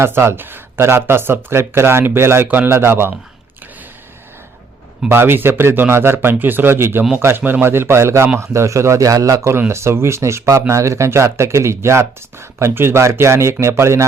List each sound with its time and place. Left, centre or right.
0.0 s speech: right
5.0 s a man's voice: right
9.6 s speech: right